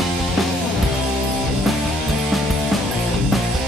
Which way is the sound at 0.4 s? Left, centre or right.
Centre.